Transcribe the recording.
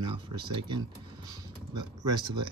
Out for a second, but rest of the